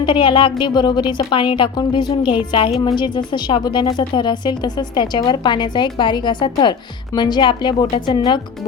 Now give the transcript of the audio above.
तर याला अगदी बरोबरीचं पाणी टाकून भिजून घ्यायचं आहे. म्हणजे जसं साबुदाण्याचा थर असेल तसंच त्याच्यावर पाण्याचा एक बारीक असा थर, म्हणजे आपल्या बोटाचं नख.